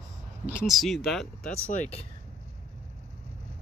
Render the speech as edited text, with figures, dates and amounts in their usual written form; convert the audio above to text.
You can see that that's like